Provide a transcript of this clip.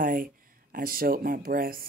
I showed my breasts.